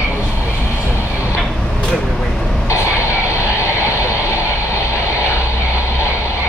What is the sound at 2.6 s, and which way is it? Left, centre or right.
Vehicle, left.